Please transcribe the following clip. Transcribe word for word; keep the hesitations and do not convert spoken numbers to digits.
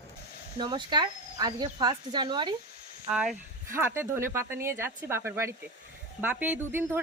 নমস্কার, আজকে first January আর হাতে ধনে পাতা নিয়ে যাচ্ছি বাপের বাড়িতে। বাপি এই দুদিন ধরে।